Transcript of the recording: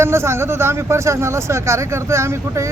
त्यांना सांगत होतो, आम्ही प्रशासनाला सहकार्य करतोय, आम्ही कुठेही.